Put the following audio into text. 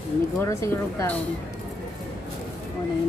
Niguro siguro kaon. O, nang.